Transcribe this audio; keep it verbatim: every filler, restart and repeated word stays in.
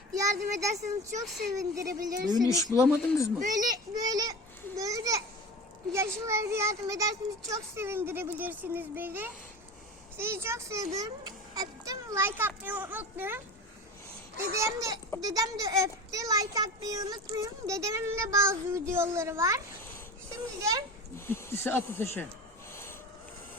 Yardım ederseniz çok sevindirebilirsiniz. Bugün iş bulamadınız mı? Böyle böyle böyle yaşlılara yardım ederseniz çok sevindirebilirsiniz beni. Sizi çok seviyorum. Öptüm. Like atmayı unutmayın. Dedem de, dedem de öptü. Like atmayı unutmayın. Dedemin de bazı videoları var. Şimdi de Bittiyse at ateşe.